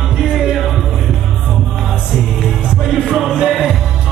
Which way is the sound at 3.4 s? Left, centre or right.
Centre.